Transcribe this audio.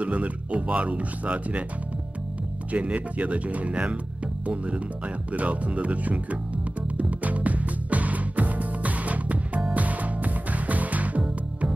Hazırlanır o varoluş saatine. Cennet ya da cehennem onların ayakları altındadır çünkü.